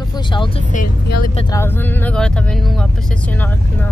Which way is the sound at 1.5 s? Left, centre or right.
Centre.